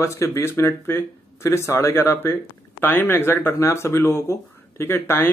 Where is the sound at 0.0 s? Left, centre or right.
Left.